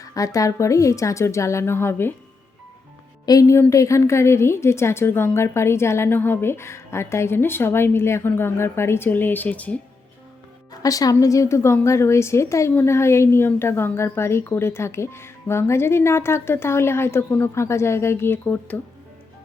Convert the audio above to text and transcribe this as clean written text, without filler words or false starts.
আর তারপরেই এই চাঁচর জ্বালানো হবে। এই নিয়মটা এখানকারেরই যে চাঁচর গঙ্গার পাড়েই জ্বালানো হবে, আর তাই জন্য সবাই মিলে এখন গঙ্গার পাড়েই চলে এসেছে। আর সামনে যেহেতু গঙ্গা রয়েছে তাই মনে হয় এই নিয়মটা গঙ্গার পাড়েই করে থাকে। গঙ্গা যদি না থাকতো তাহলে হয়তো কোনো ফাঁকা জায়গায় গিয়ে করতো।